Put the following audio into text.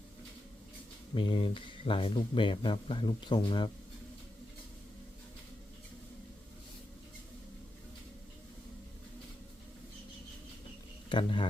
มีหลายรูปแบบนะครับ หลายรูปทรงนะครับ กันหา